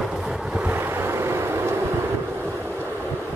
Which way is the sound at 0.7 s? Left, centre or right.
Right.